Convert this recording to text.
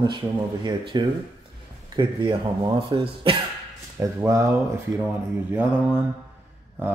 This room over here too could be a home office as well if you don't want to use the other one.